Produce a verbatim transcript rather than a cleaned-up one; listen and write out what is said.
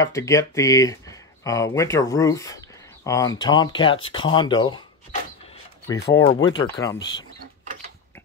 Have to get the uh, winter roof on Tomcat's condo before winter comes.